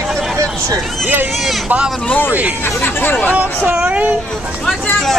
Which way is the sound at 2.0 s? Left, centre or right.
Left.